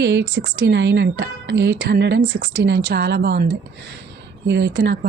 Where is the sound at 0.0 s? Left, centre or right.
Right.